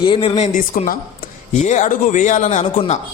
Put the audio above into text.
ఏ నిర్ణయం తీసుకున్నా, ఏ అడుగు వేయాలని అనుకున్నా.